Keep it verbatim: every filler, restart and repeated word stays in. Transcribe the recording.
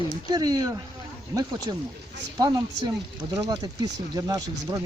Імперією. Ми хочемо з паном цим подарувати пісню для наших збройних.